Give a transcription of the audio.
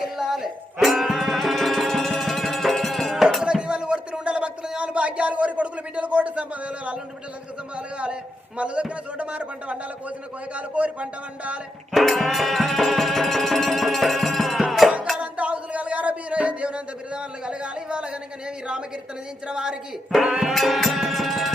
ఇల్లాలే. కొడుకుల దీవాలు వర్తులు ఉండాలి, భక్తుల దీవాలు భాగ్యాలు కోరి కొడుకులు బిడ్డలు కోటి సంపదలు, అల్లుండి బిడ్డలు అధిక సంపదలు కావాలి. మళ్ళీ దొక్కిన చోట మారు పంట వండాలి, కోసిన కోయకాలు కోరి పంట వండాలి. అంతా అవసలు కలగాల, బీరయ్య దేవునంత బిరుదవన్లు కలగాలి. ఇవాళ కనుక నేమి రామకీర్తన దించిన వారికి.